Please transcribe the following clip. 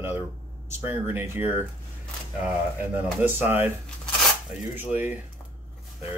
Another Springer grenade here. And then on this side, I usually, there.